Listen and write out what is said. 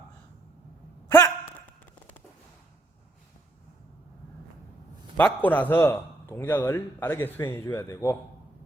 하나! 맞고 나서 동작을 빠르게 수행해 줘야 되고.